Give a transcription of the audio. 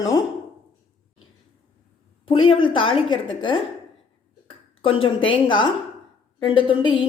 புளியவல் தாளிக்கிறதுக்கு கொஞ்சம் தேங்காய், 2 துண்டு.